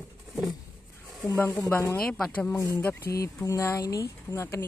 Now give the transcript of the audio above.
Kumbang-kumbangnya pada menghinggap di bunga ini, bunga.